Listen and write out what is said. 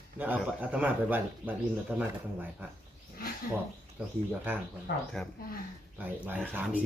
แล้วเอาอาตมาไปบ้านอื่นอาตมาก็ต้องไหว้พระ ขอบเจ้าที่เจ้าทางก่อน ครับ ครับ ค่ะ ไปไหว้สาม